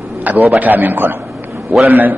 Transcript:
A be wo bataa miŋ kono. Wo le na.